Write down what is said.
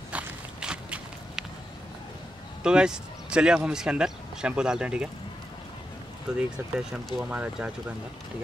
तो गाइस चलिए अब हम इसके अंदर शैम्पू डालते हैं, ठीक है। तो देख सकते हैं शैम्पू हमारा जा चुका है अंदर, ठीक है।